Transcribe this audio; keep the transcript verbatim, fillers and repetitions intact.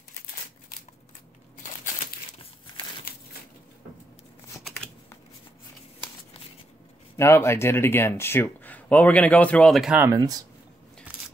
Nope, I did it again. Shoot. Well, we're gonna go through all the commons.